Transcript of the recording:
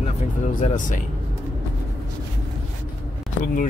Na frente fazer o 0 a 100. Tudo no